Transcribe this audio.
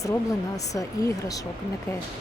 Зроблена з іграшок, м'яке.